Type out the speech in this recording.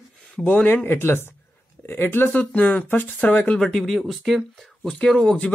Bone and atlas. Atlas first cervical vertebrae उसके और।